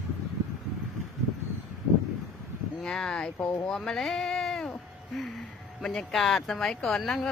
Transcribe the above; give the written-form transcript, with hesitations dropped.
ง่ายโผล่หัวมาแล้ว บรรยากาศสมัยก่อนนั่งรถ